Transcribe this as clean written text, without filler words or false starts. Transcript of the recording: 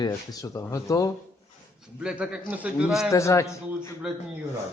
Ты что там, готов? Блядь, так как мы собираемся, Уничтожать. То лучше, блядь, не играть.